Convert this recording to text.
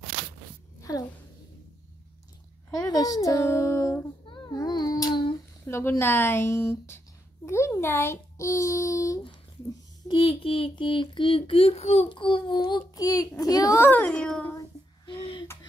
Hello. Hello দোস্ত, hello, good night. Good night. কি কি কি কি কি কি কি কি।